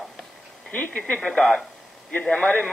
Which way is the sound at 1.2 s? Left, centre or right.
Centre.